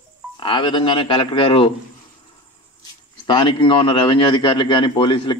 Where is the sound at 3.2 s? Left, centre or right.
Centre.